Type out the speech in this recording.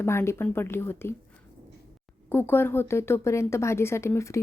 भांडी पण पडली होती. कुकर होतोय तोपर्यंत भाजीसाठी मी फ्रीज.